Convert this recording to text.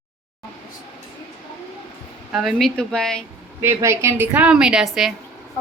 હવે મીતુભાઈ, બે ભાઈ કેન્ડી ખાવા માંડ્યા છે.